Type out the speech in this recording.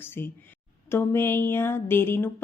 તો મેં અહીંયા દેરીનું.